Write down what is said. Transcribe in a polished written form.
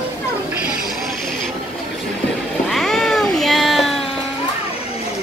Wow, yum!